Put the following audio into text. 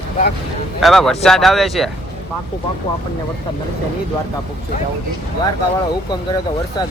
હવે વરસાદ આવે છે. પાકું પાકું, આપણને વરસાદ નડશે નહીં દ્વારકા પક્ષે જાવું. દ્વારકા વાળો હુકમ કરે તો વરસાદ.